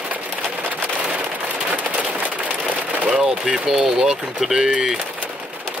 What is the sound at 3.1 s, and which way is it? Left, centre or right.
Speech, centre.